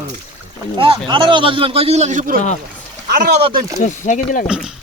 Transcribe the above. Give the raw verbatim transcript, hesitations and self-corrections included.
আঠারো হাজার দিবেন, কয় কেজি লাগে পুরো? আঠারো হাজার দেন। ছয় কেজি লাগে।